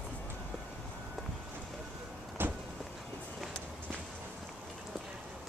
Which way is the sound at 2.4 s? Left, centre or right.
Right.